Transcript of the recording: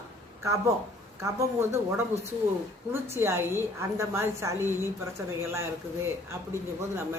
கபம் வந்து உடம்பு குளிர்ச்சியாகி அந்த மாதிரி சளி பிரச்சனைகள்லாம் இருக்குது அப்படிங்கும்போது நம்ம.